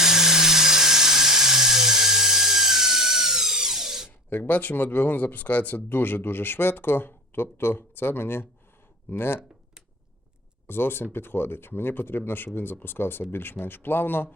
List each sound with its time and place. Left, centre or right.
0.0 s dental drill: centre
4.3 s speech: left
10.7 s speech: left